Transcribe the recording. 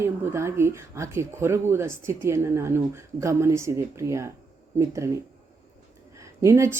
ಎಂಬುದಾಗಿ ಆಕೆ ಕೊರಗುವುದ ಸ್ಥಿತಿಯನ್ನು ನಾನು ಗಮನಿಸಿದೆ. ಪ್ರಿಯ ಮಿತ್ರನೇ, ನಿನ್ನ.